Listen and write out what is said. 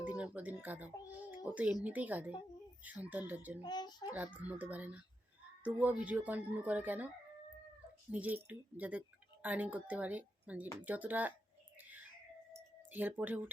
দিনের পর দিন কাঁদাও। ও তো এমনিতেই কাঁদে সন্তানটার জন্য, রাত ঘুমোতে পারে না, তবুও ভিডিও কন্টিনিউ করে কেন? নিজে একটু যাতে আর্নিং করতে পারে, মানে যতটা হেল্প ওঠে।